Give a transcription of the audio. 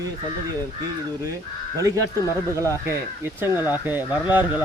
சந்ததியினருக்கு இது ஒரு வழிகாட்டு மரபுகளாக, எச்சங்களாக, வரலாறுகளாக.